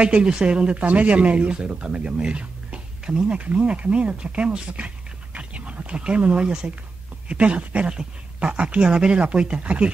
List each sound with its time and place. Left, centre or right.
0.0 s speech: right